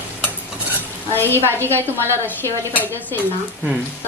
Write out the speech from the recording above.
ही भाजी काय तुम्हाला रश्शेवाली पाहिजे असेल ना.